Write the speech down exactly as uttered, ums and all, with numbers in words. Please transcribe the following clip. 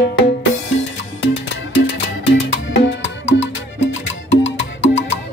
(no speech)